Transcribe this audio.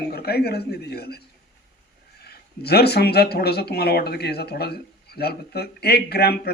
काही गरज नाही त्याची घालायची. जर समजा थोडंसं तुम्हाला वाटतं की याचा थोडा झालं, तर 1 ग्रॅम.